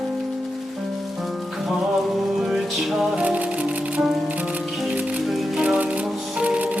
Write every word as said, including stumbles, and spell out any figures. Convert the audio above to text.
거울처럼 깊은 연못 속.